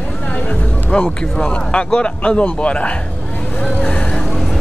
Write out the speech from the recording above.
Vamos que vamos. Agora nós vamos embora.